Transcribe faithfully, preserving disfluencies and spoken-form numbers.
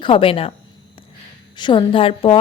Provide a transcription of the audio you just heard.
হবে না। সন্ধ্যার পর।